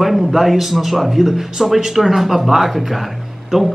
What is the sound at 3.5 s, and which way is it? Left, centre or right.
Speech, centre.